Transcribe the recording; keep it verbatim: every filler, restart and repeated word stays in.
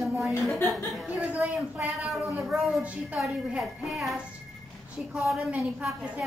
The morning, he was laying flat out on the road. She thought he had passed. She called him and he popped his head.